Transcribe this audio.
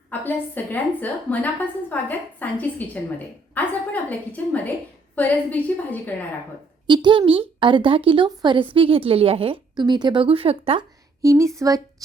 आपल्या सगळ्यांचं मनापासून स्वागत सांचीज किचनमध्ये. आज आपण आपल्या किचनमध्ये फरसबीची भाजी करणार आहोत. इथे मी अर्धा किलो फरसबी घेतलेली आहे. तुम्ही इथे बघू शकता, ही मी स्वच्छ